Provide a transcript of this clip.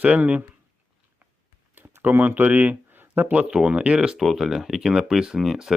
Чисельні коментарі на Платона і Аристотеля, які написані.